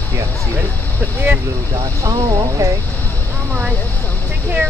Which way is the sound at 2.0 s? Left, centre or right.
Right.